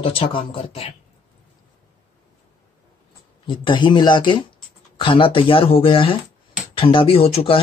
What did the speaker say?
अच्छा काम करता है। ये दही मिला के खाना तैयार हो गया है, ठंडा भी हो चुका है।